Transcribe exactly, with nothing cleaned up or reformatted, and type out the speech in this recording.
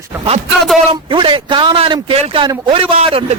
അത്രത്തോളം ഇവിടെ കാണാനും കേൾക്കാനും ഒരുപാടുണ്ട്.